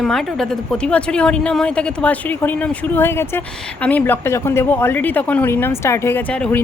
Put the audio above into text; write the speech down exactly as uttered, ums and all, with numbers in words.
মাঠ, ওটাতে তো প্রতি বছরই হরিনাম হয়ে থাকে। তো বাৎসরিক হরিনাম শুরু হয়ে গেছে। আমি ব্লগটা যখন দেবো অলরেডি তখন হরিনাম স্টার্ট হয়ে গেছে। আর হরি।